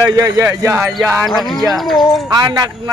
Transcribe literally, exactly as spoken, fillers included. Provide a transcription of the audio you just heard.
Ya ya ya ya anak ya. Anak.